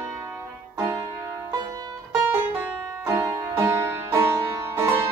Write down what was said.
(no speech)